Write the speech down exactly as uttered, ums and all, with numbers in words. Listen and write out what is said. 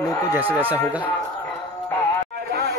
लोगों को जैसे जैसा होगा।